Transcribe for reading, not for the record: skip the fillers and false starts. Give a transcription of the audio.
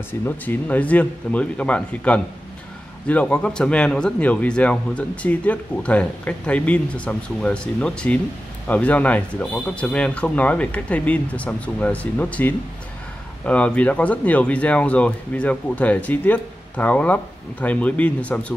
Galaxy Note 9 nói riêng, thay mới vị các bạn khi cần. Di động cao cấp.vn có rất nhiều video hướng dẫn chi tiết cụ thể cách thay pin cho Samsung Galaxy Note 9. Ở video này, di động cao cấp.vn không nói về cách thay pin cho Samsung Galaxy Note 9, vì đã có rất nhiều video rồi, video cụ thể chi tiết tháo lắp thay mới pin cho Samsung.